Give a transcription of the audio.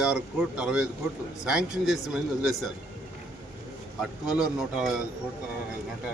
6 కోట్లు, 65 కోట్లు శాంక్షన్ చేసి మంది వదిలేశారు. హడ్కోలో 165 కోట్లు, 100.